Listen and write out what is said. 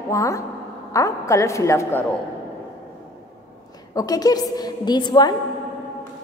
वहाँ आप colour fill up करो। Okay kids, this one.